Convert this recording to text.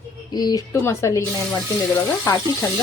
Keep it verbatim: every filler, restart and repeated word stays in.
ಈ ಇಷ್ಟು ಮಸಾಲೆ ಈಗ ನಾನು ಏನು ಮಾಡ್ತೀನಿ, ಇದ್ರೊಳಗೆ ಹಾಕಿ ಚಂದ.